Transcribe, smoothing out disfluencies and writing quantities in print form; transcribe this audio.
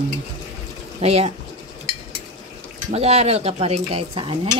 Kaya, mag-aaral ka pa rin kahit saan.